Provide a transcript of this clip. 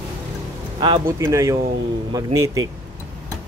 Aabutin na yung magnetic.